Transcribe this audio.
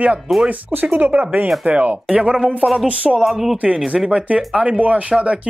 A2, consigo dobrar bem até, ó. E agora vamos falar do solado do tênis. Ele vai ter área emborrachada aqui.